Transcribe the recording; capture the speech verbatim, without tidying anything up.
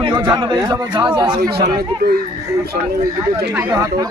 সামনে দুটো, ওই সামনের ওই দুটো।